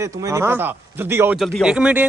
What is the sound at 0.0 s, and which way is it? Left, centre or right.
A man's voice, centre.